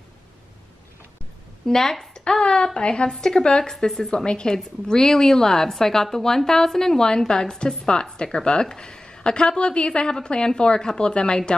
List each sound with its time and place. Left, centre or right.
1.7 s a woman's voice: centre
2.1 s a woman's voice: left
4.1 s a woman's voice: left